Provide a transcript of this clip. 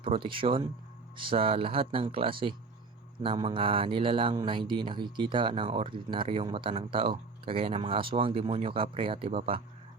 Proteksyon sa lahat ng klase ng mga nilalang na hindi nakikita ng ordinaryong mata ng tao, kagaya ng mga aswang, demonyo, kapre at iba pa.